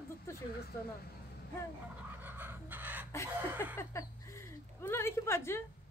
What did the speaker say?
Tuttu şu fistonu. Bunlar iki bacı.